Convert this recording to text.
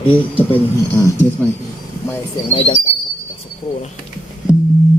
นี่จะเป็นtest ไมค์เสียงไมค์ดังๆครับแต่สักครู่นะ